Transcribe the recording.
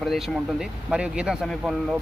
ప్రదేశం ఉంటుంది. మరియు గీతం సమీపంలో.